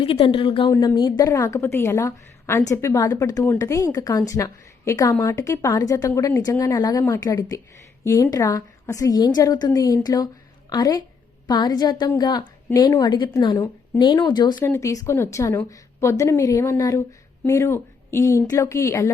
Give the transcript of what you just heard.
తండ్రులుగా ఉన్న మీ ఇద్దరు రాకపోతే ఎలా అని చెప్పి బాధపడుతూ ఉంటుంది ఇంకా కాంచన. ఇక ఆ మాటకి పారిజాతం కూడా నిజంగానే అలాగే మాట్లాడిద్ది. ఏంట్రా అసలు ఏం జరుగుతుంది ఇంట్లో? అరే పారిజాతంగా నేను అడుగుతున్నాను, నేను జ్యోత్స్నని తీసుకొని వచ్చాను. పొద్దున మీరేమన్నారు? మీరు ఈ ఇంట్లోకి